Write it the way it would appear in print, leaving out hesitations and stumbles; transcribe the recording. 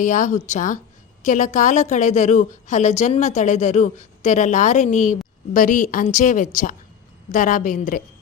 ಹುಚ್ಚ. ಕೆಲಕಾಲ ಕಳೆದರೂ ಹಲಜನ್ಮ ತಳೆದರೂ ತೆರಲಾರೆ ನೀ ಬರೀ ಅಂಚೆ ವೆಚ್ಚ. Da. Ra. Bendre.